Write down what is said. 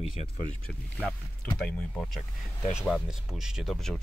Nie otworzyć przedniej klapy. Tutaj mój boczek też ładny, spójrzcie, dobrze.